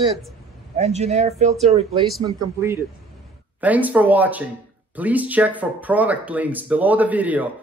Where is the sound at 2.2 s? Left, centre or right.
Centre.